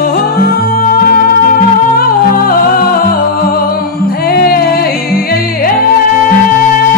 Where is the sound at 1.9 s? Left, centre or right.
Left.